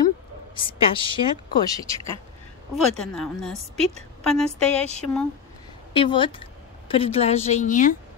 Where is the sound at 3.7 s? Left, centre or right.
Centre.